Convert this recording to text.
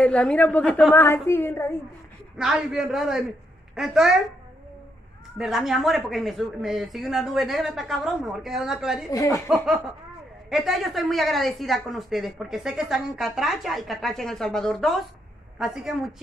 La mira un poquito más así, bien rarita. Ay, bien rara de mí. Entonces, ¿verdad, mis amores? Porque me sigue una nube negra, está cabrón, mejor que una clarita. Entonces yo estoy muy agradecida con ustedes, porque sé que están en Catracha y Catracha en El Salvador 2. Así que muchísimas